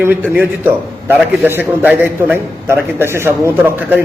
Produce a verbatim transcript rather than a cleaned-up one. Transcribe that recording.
নিয়োজিত, তারা কি দেশে কোনো দায় দায়িত্ব নাই? তারা কি দেশের সার্বভৌমত্ব রক্ষাকারী?